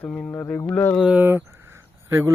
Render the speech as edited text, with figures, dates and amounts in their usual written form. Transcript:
तुम्ही रेग्युलर।